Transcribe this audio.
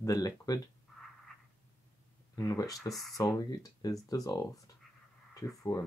The liquid in which the solute is dissolved to form